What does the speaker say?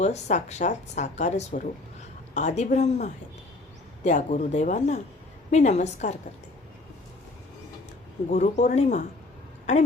साक्षात साकार स्वरूप आदिब्रह्म आहेत. त्या गुरुदेवांना मी नमस्कार करते. गुरुपौर्णिमा आणि.